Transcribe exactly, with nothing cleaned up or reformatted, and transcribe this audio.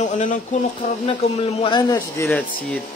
اننا نكونوا قربناكم من المعاناة ديال هذا السيد.